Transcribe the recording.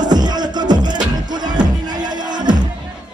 See a little juvenile could have run in a yard.